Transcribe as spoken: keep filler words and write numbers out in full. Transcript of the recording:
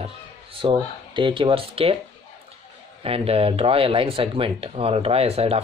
So take your scale and uh, draw a line segment or draw a side of.